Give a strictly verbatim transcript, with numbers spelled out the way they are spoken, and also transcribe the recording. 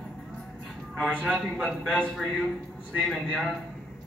I wish nothing but the best for you, Steve and Deanna.